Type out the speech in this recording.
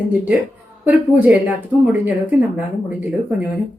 செஞ்சுட்டு ஒரு பூஜை எல்லாத்துக்கும் முடிஞ்ச அளவுக்கு நம்மளால முடிஞ்ச அளவுக்கு கொஞ்சம் கொஞ்சம்.